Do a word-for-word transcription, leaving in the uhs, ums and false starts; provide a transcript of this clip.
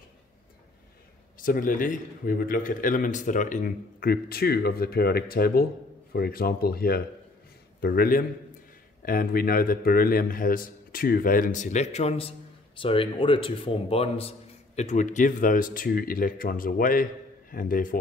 Similarly, we would look at elements that are in group two of the periodic table, for example here, beryllium, and we know that beryllium has two valence electrons, so in order to form bonds, it would give those two electrons away and therefore